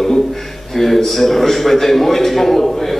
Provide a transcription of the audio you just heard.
Que sempre respeitei muito como.